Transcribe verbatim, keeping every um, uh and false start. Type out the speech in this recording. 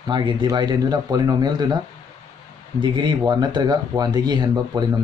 ꯃꯥꯒꯤ ꯗꯤꯚꯥꯏꯗꯦꯟꯗꯨꯅ ꯄꯣꯂꯤꯅꯣꯃꯤꯌꯦꯜꯗꯨꯅ ꯗꯤꯒ꯭ꯔꯤ ꯋꯥꯟ ꯅꯠꯇ꯭ꯔꯒ ꯋꯥꯟꯗꯒꯤ ꯍꯦꯟꯕ ꯄꯣꯂꯤꯅꯣꯃꯤꯌꯦꯜ।